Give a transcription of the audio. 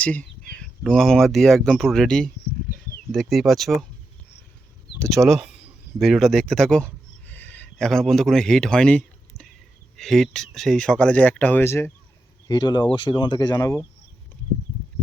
ডোঙা ফোঙা দিয়ে একদম পুরো রেডি, দেখতেই পাচ্ছ। তো চলো ভিডিওটা দেখতে থাকো। এখনও পর্যন্ত কোনো হিট হয়নি। হিট সেই সকালে যে একটা হয়েছে, হিট হলে অবশ্যই তোমাদেরকে জানাবো।